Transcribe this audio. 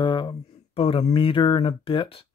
About a meter and a bit.